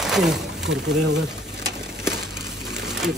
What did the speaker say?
Corporel.